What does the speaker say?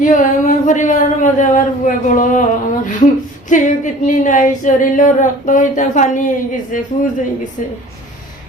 আমার পরিবারের মাঝে আমার বুয়া বড়, আমার কিডনি নাই, শরীরের রক্ত হইতা পানি হয়ে গেছে, ফুজ হয়ে গেছে।